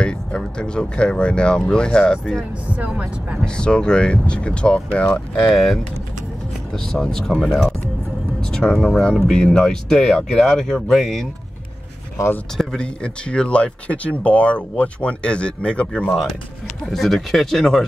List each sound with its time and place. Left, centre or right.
0.0 s speech: centre
2.9 s speech: right
3.4 s speech: centre
5.5 s speech: centre
8.4 s speech: centre
12.7 s speech: left
16.8 s speech: centre